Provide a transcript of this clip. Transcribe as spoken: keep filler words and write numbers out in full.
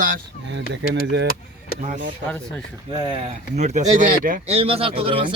হ্যাঁ, দেখেন এই যে মাছ হ্যাঁ, নড়তেছে ভাই এটা। এই মাছ আর তোদের মাছ।